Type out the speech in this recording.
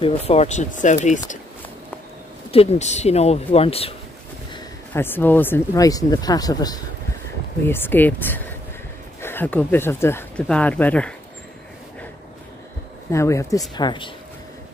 We were fortunate Southeast didn't, you know, weren't, I suppose, right in the path of it. We escaped a good bit of the bad weather. Now we have this part.